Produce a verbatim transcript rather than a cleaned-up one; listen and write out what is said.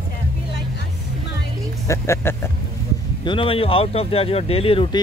Happy like us, smiling. You know, when you out of that your daily routine.